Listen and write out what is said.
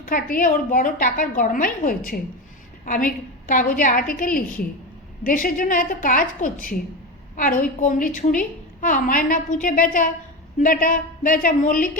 খাটিয়ে ওর বড় টাকার গরমাই হয়েছে। আমি কাগজে আর্টিকেল লিখি, দেশের জন্য এত কাজ করছি, আর ওই কমলি ছুঁড়ি আমায় না পুঁচে বেচা বেটা বেচা মল্লিককে।